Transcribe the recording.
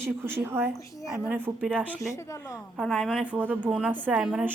বেশি খুশি হয় আইমানের ফুপিরা আসলে, কারণ আইমানের ফুফাতো বোন আছে, আইমানের।